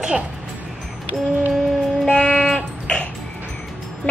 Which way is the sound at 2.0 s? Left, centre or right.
Centre.